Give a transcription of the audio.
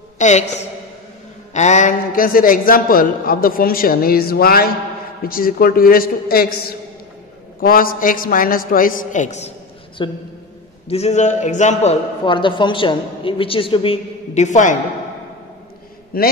X, and you can see the example of the function is y which is equal to e raised to x cos x minus twice x. So this is an example for the function which is to be defined.